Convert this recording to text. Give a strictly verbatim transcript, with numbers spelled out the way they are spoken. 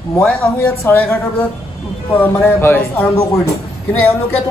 মই আহোঁ ইয়াত চাৰে এঘাৰটা বজাত, মানে ক্লাছ আৰম্ভ কৰি দিওঁ, কিন্তু এওঁলোকে।